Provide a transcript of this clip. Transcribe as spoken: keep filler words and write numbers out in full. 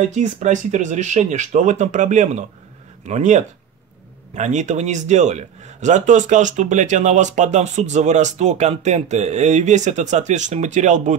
И спросить разрешение, что в этом проблемно. Но нет, они этого не сделали. Зато я сказал, что, блядь, я на вас подам в суд за воровство контента. И весь этот соответственно материал будет.